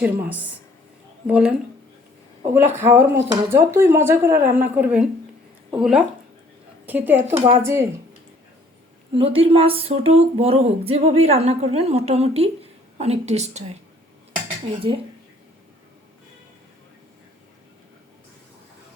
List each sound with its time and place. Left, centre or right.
0.0 s speech: centre
2.7 s speech: centre
9.1 s speech: right